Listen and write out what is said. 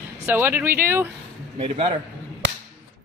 So what did we do? Made it better.